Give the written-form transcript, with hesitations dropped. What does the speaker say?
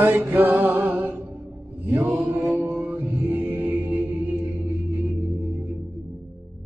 God, you're here.